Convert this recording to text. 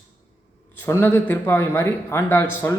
சொன்னது திருப்பாவை மாதிரி, ஆண்டாள் சொல்ல.